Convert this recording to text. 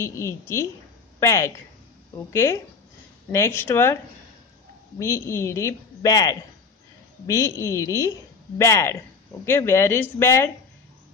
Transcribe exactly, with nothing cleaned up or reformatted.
E G peg. Okay, next word, B E D bed. B E D bed. Okay, where is bed?